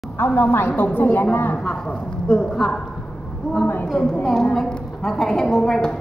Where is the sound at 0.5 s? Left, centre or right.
Left.